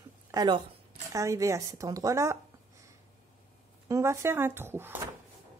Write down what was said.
Alors, arrivé à cet endroit-là, on va faire un trou.